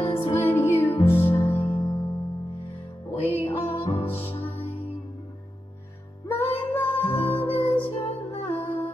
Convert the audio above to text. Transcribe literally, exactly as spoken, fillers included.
When you shine, we all shine. My love is your love.